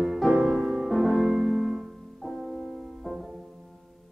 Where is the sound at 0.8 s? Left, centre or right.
Centre.